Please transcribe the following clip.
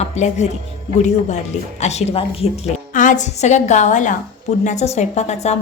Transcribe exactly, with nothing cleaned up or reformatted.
आपल्या घरी गुढी उभारली, आशीर्वाद घेतले. आज सगळ्या गावाला पुरणाचा स्वयंपाकाचा.